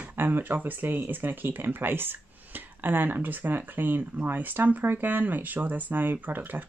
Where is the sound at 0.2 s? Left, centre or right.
Right.